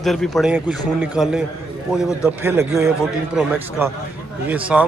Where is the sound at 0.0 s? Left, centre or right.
Centre.